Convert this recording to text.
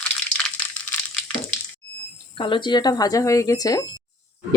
কালো জিরেটা ভাজা হয়ে গেছে।